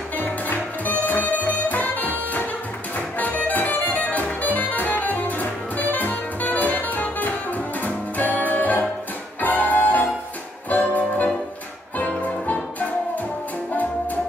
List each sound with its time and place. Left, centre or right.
0.2 s music: left